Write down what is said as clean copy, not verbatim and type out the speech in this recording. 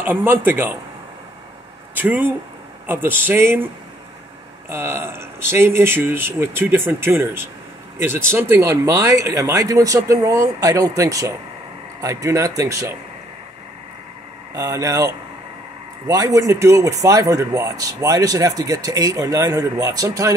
A month ago. Two of the same issues with two different tuners. Is it something on my, am I doing something wrong? I don't think so. I do not think so. Now, why wouldn't it do it with 500 watts? Why does it have to get to 800 or 900 watts? Sometimes